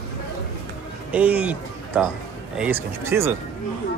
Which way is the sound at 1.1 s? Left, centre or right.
Centre.